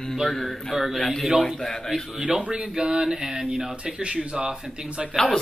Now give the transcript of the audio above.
Burglar. You don't like that, actually. You don't bring a gun, and you know, take your shoes off and things like that. I was